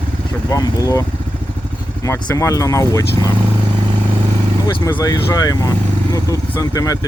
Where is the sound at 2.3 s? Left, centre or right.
Left.